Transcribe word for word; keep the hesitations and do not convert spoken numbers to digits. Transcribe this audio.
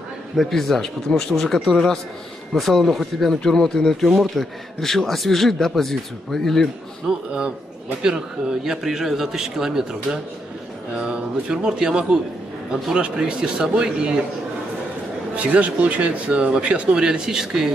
На пейзаж, потому что уже который раз на салонах у тебя натюрморты и натюрморты, решил освежить, да, позицию? Или... Ну, э, во-первых, я приезжаю за тысячу километров, да, э, натюрморт я могу антураж привести с собой, и всегда же получается, вообще основа реалистической.